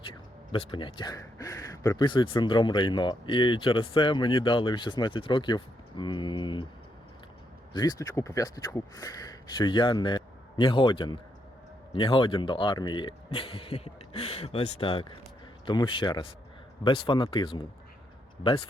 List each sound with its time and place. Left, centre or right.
0.0 s speech: left
7.7 s speech: centre